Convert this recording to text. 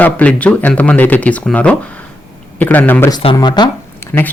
Pledge ఎంతమంది అయితే తీసుకున్నారో ఇక్కడ నెంబర్ ఇస్తాను అనమాట. నెక్స్ట్.